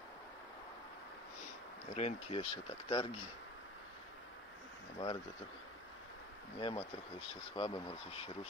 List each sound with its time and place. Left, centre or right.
1.9 s speech: left
4.9 s speech: left
6.6 s speech: left